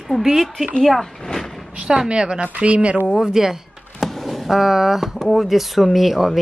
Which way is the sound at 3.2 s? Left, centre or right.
Centre.